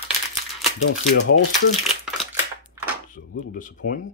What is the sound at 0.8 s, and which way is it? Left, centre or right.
Speech, left.